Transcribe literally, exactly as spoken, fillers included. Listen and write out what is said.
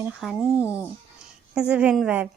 นะคะนี่ ก็จะเป็นแบบ